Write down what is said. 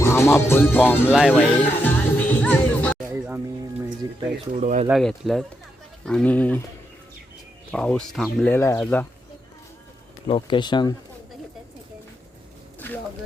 मामा फुल फॉर्मला आहे बाई. Guys, आम्ही म्युझिक टॅक्स उडवायला घेतल्यात आणि पाऊस थांबलेला आहे आता. लोकेशन.